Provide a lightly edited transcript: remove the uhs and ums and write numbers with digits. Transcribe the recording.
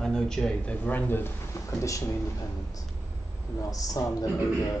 I know J, they've rendered conditionally independent. And I'll sum them over.